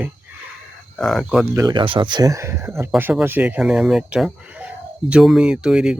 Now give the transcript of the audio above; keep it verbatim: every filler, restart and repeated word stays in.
কদবেল গাছ আছে। আর পাশাপাশি এখানে আমি একটা জমি তৈরি।